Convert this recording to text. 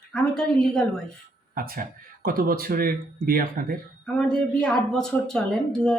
আমি তার illegal wife. আচ্ছা, কত বছরের বিয়ে আপনাদের? আমাদের বিয়ে 8 বছর চলেন।